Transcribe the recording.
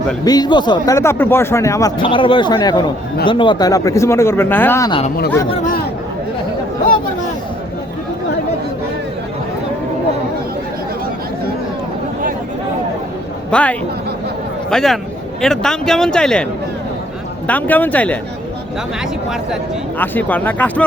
20 বছর, তাহলে তো আপনার বয়স হয়নি, আমার খামারের বয়স হয়নি এখনো। ধন্যবাদ, তাহলে আপনি কিছু মনে করবেন না? হ্যাঁ? না না না, মনে করি না। ভাই, ভাইজান, এটার দাম কেমন চাইলেন? দাম কেমন চাইলেন? দাম 80 পার চাচ্ছি। 80 পার না? কাস্টমার।